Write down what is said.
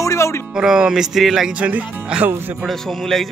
ଆମର ମିସ୍ତ୍ରୀ ଲାଗିଛନ୍ତି ଆଉ ସେପଟେ ସୋମୁ ଲାଗିଛି।